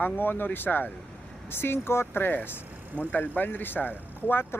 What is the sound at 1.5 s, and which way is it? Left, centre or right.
Speech, left.